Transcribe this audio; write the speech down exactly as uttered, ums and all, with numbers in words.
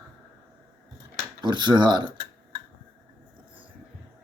Портсигар.